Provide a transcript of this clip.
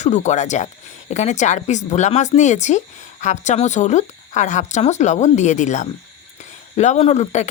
শুরু করা যাক। এখানে 4 পিস ভোলা মাছ নিয়েছি, হাফ চামচ হলুদ আর হাফ চামচ লবণ দিয়ে দিলাম। লবণ হলুদটাকে।